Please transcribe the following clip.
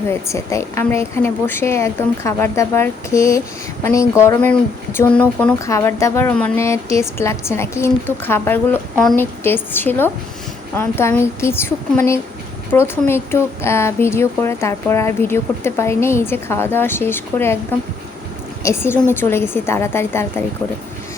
হয়েছে। তাই আমরা এখানে বসে একদম খাবার দাবার খেয়ে, মানে গরমের জন্য কোনো খাবার দাবারও মানে টেস্ট লাগছে না, কিন্তু খাবারগুলো অনেক টেস্ট ছিল। তো আমি কিছু মানে প্রথমে একটু ভিডিও করে তারপর আর ভিডিও করতে পারিনি। এই যে খাওয়া দাওয়া শেষ করে একদম এসি রুমে চলে গেছি তাড়াতাড়ি তাড়াতাড়ি করে।